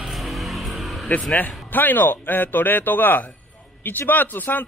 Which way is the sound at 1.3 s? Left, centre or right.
Left.